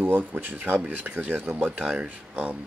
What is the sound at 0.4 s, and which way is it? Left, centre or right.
Speech, right.